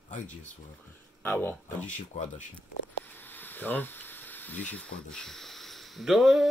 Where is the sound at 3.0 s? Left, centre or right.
Left; by 6.4 s centre.